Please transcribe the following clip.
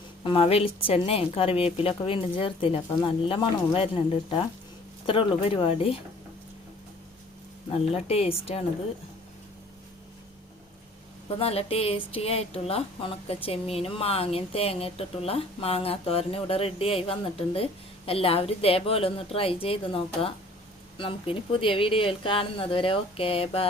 നമ്മ വെളിച്ചെണ്ണയും കറിവേപ്പിലൊക്കെ വീണ്ടും ചേർത്തില്ല, അപ്പം നല്ല മണവും വരുന്നുണ്ട് കേട്ടോ. ഇത്രേ ഉള്ളൂ പരിപാടി. നല്ല ടേസ്റ്റാണിത്. അപ്പോൾ നല്ല ടേസ്റ്റി ആയിട്ടുള്ള ഉണക്ക ചെമ്മീനും മാങ്ങയും തേങ്ങ ഇട്ടിട്ടുള്ള മാങ്ങാത്തോരനും ഇവിടെ റെഡിയായി വന്നിട്ടുണ്ട്. എല്ലാവരും ഇതേപോലെ ഒന്ന് ട്രൈ ചെയ്ത് നോക്കുക. നമുക്കിനി പുതിയ വീഡിയോയിൽ കാണുന്നത് വരെ ഓക്കെ, ബൈ.